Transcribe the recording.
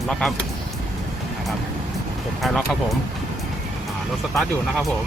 ล็อกครับ นะครับ กดคลายล็อกครับผม รถสตาร์ทอยู่นะครับผม